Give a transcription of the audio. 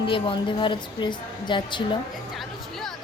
দিয়ে বন্দে ভারত এক্সপ্রেস যাচ্ছিল।